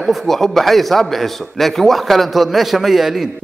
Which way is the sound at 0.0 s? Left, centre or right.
Centre.